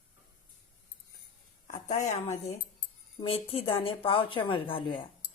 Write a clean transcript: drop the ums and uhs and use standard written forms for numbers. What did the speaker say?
आता यामध्ये मेथी दाणे पाव चमच घालूया.